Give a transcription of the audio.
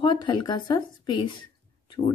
बहुत हल्का सा स्पेस छोड़।